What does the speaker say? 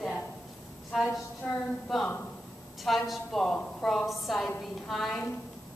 Step, touch, turn, bump, touch, ball, cross, side, behind.